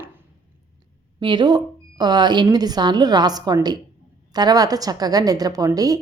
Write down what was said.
మీరు 8 సార్లు రాసుకోండి. తర్వాత చక్కగా నిద్రపోండి.